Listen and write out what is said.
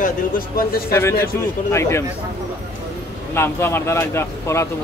72 items. নাম তো আমার দ্বারা এটা পড়া তো।